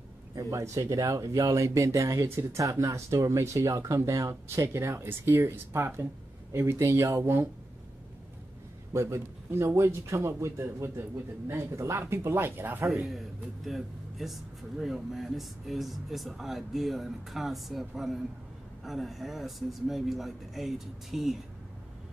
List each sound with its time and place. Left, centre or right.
0.4 s speech: right
8.9 s speech: right
12.8 s speech: centre